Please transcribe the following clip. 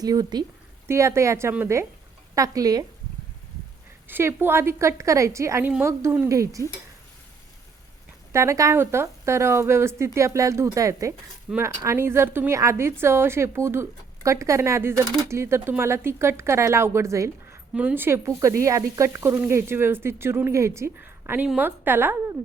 होती ती आता याच्यामध्ये टाकली आहे. शेपू आधी कट करायची आणि मग धुवून घ्यायची. त्यानं काय होतं तर व्यवस्थित ती आपल्याला धुता येते. आणि जर तुम्ही आधीच शेपू कट करण्याआधी जर धुतली तर तुम्हाला ती कट करायला अवघड जाईल. म्हणून शेपू कधीही आधी कट करून घ्यायची, व्यवस्थित चिरून घ्यायची आणि मग त्याला.